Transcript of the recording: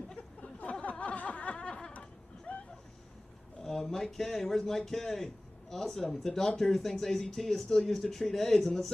Mike K, where's Mike K? Awesome. The doctor who thinks AZT is still used to treat AIDS and that